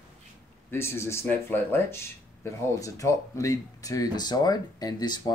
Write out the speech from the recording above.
This is a snap flat latch that holds the top lid to the side, and this one.